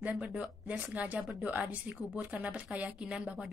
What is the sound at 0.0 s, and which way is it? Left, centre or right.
A woman's voice, centre.